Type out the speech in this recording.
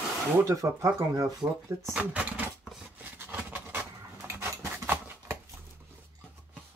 Rote Verpackung hervorblitzen.